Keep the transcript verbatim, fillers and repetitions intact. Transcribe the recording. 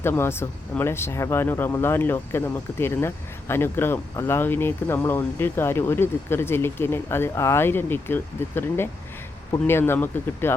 മാസം നമ്മളെ ഷഹബാനും റമദാനിലും ഒക്കെ നമുക്ക് തരുന്ന അനുഗ്രഹം, അള്ളാഹുവിനേക്ക് നമ്മൾ ഒരു കാര്യം ഒരു ദിക്കറ് ചൊല്ലിക്കഴിഞ്ഞാൽ അത് ആയിരം ദിക്കർ ദിക്കറിന്റെ പുണ്യം നമുക്ക് കിട്ടുക.